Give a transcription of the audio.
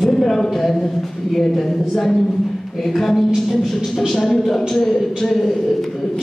Wybrał ten jeden. Zanim Kamil, czy ty przeczytasz, Aniu, to czy